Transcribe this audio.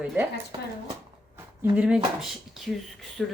Böyle. Kaç para o? İndirime girmiş. 200 küsür.